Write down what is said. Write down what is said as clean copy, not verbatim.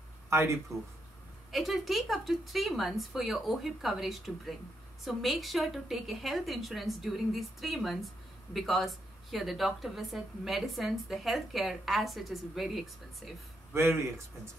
ID proof. It will take up to 3 months for your OHIP coverage to bring. So make sure to take a health insurance during these 3 months, because here the doctor visit, medicines, the healthcare as such is very expensive. Very expensive.